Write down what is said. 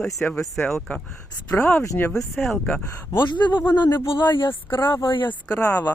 Веселка, справжня веселка. Можливо, вона не була яскрава-яскрава.